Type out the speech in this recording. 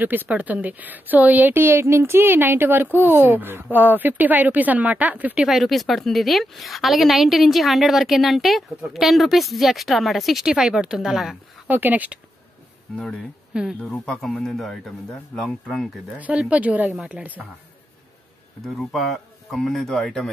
Rupees పడుతుంది. So 88 నుంచి 90 వరకు 55 రూపీస్ అనమాట. 55 రూపీస్ పడుతుంది ఇది. అలాగే 90 నుంచి 100 వరకు ఏంటంటే 10 రూపీస్ ఎక్స్ట్రా అనమాట, 65 పడుతుంది అలాగా. Okay, next. ನೋಡಿ, ಇದು ರೂಪಾ ಕಂಪನಿದು ಐಟಮ್ ಇದೆ, ಲಾಂಗ್ ಟ್ರಂಕ್ ಇದೆ. ಸ್ವಲ್ಪ ಜೋರಾಗಿ ಮಾತಾಡಿ ಸರ್. ಇದು ರೂಪಾ ಕಂಪನಿದು ಐಟಮ್.